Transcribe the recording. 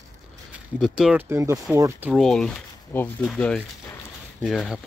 The third and the fourth roll of the day. Yeah,